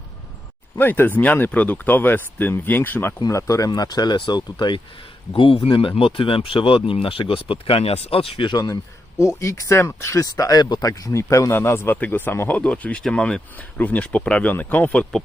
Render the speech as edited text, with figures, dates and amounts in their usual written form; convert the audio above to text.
No i te zmiany produktowe z tym większym akumulatorem na czele są tutaj głównym motywem przewodnim naszego spotkania z odświeżonym UX-em 300e, bo tak brzmi pełna nazwa tego samochodu. Oczywiście mamy również poprawiony komfort,